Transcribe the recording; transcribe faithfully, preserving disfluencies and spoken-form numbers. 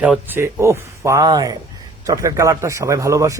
এটা হচ্ছে ও fine chocolate কালারটা সবাই ভালোবাসে।